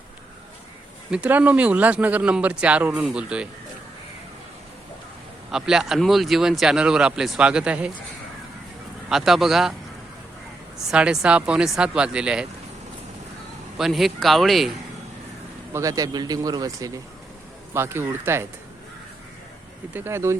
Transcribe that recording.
मित्रांनो, मी उल्हासनगर नंबर 4वरून बोलतोय. आपल्या अनमोल जीवन चॅनलवर आपले स्वागत आहे. आता बघा, 6:30, 6:45 वाजलेले आहेत, पण हे कावळे बघा त्या बिल्डिंगवर बसलेले, बाकी उडतायत. इथे काय दोन.